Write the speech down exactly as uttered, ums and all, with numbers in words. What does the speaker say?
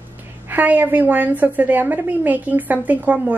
Hi everyone, so today I'm going to be making something called